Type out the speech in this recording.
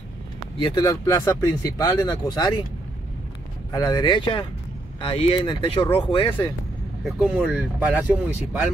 Y esta es la plaza principal de Nacozari. A la derecha, ahí en el techo rojo ese, es como el palacio municipal.